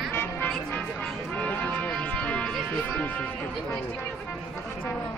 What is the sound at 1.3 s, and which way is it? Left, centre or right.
Speech, centre.